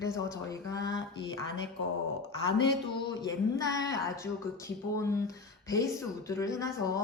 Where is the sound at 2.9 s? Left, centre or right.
Centre.